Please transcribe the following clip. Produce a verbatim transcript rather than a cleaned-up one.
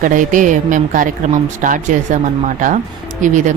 ఇక్కడైతే మేము కార్యక్రమం స్టార్ట్ చేసామన్నమాట. ఈ విధంగా.